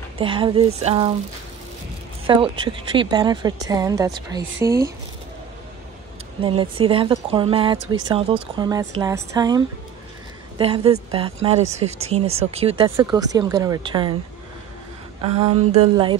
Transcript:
They have this felt trick-or-treat banner for 10. That's pricey. And then let's see, they have the core mats. We saw those core mats last time. They have this bath mat. It's 15. It's so cute. That's the ghosty I'm gonna return. The light.